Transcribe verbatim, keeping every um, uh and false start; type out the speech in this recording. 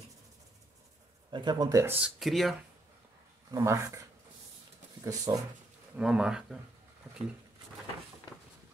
Aí o que acontece? Cria uma marca. Fica só uma marca aqui.